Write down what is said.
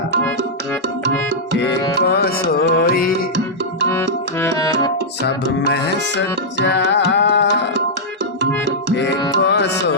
एको सोई, सब मह सच्चा एको।